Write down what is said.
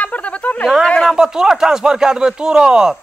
पर देबै तब ने। अहाँके नाम पर तुरंत ट्रांसफर कए देबै तुरंत।